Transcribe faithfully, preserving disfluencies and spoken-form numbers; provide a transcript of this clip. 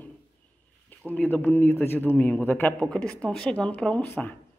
Que comida bonita de domingo. Daqui a pouco eles estão chegando para almoçar.